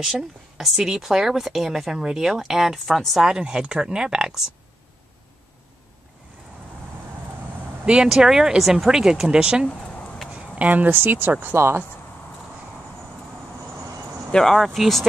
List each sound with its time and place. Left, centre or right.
0.6 s speech: centre
2.9 s speech: centre
3.2 s speech: centre
7.8 s speech: centre
9.8 s a sound: centre
10.3 s speech: centre; by 11.8 s right
14.3 s speech: centre